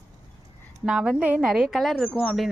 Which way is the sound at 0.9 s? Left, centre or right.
Centre.